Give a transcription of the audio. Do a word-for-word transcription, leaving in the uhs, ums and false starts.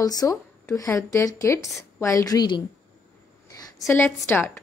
Also to help their kids while reading. So let's start.